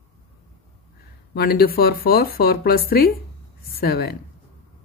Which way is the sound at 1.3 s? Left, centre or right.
Left.